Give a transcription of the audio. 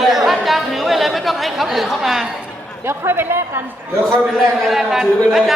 พระอาจารย์ถือไว้เลยไม่ต้องให้เขาถือเข้ามา เดี๋ยวค่อยไปแลกกัน เดี๋ยวค่อยไปแลกกันถือไปเลย